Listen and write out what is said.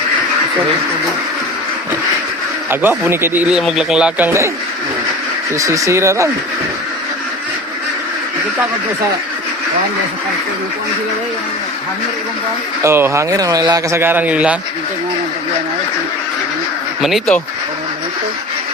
Agwa po ni kay dili maglakang-lakang dai. Sisira ra. Kita ko to sa kuan sa parke kuan sila bay hangir ibang kuan. Oh, hangir ang mga kasagaran yun la. Dito nga nang pagyan ay. Manito. Manito.